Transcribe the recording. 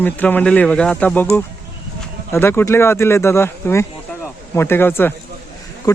मित्रमंडळी आहे बघा. आता बघू दादा, कुठल्या गावातील आहेत दादा तुम्ही? मोठे गावचं.